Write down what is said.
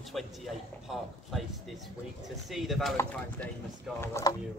28 Park Place this week to see the Valentine's Day Mascara mural.